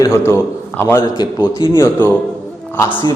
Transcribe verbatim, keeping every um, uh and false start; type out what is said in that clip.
হতো, আমাদেরকে প্রতিনিয়ত আশীর্বাদ।